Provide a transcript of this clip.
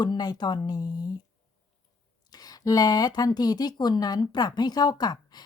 ในตอนนี้ และทันทีที่คุณนั้นปรับให้เข้ากับ